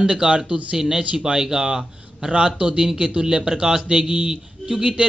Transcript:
अंधकार तुझसे न छिपाएगा। रात तो दिन के तुल्य प्रकाश देगी, क्योंकि तेरे।